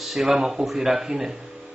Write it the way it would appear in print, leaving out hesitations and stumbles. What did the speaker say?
સેવા મોકૂફી રાખીને.